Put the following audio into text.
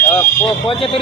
कोणत्या तरी.